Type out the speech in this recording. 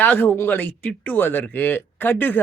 உங்களை திட்டுவதற்கு கடுகு.